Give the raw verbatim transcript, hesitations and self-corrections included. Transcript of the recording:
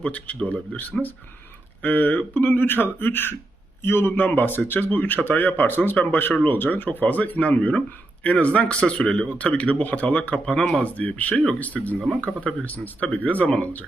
Robotikçi de olabilirsiniz. Ee, bunun üç üç yolundan bahsedeceğiz. Bu üç hatayı yaparsanız ben başarılı olacağını çok fazla inanmıyorum. En azından kısa süreli. Tabii ki de bu hatalar kapanamaz diye bir şey yok. İstediğiniz zaman kapatabilirsiniz. Tabii ki de zaman alacak.